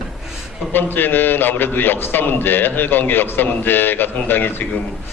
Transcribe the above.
첫 번째는 아무래도 역사 문제, 한일관계 역사 문제가 상당히 지금